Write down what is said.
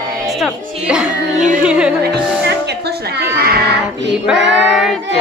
Stop. To you. I think you have to get close to that cake. Happy birthday.